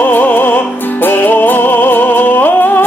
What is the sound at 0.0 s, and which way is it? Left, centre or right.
Music, left.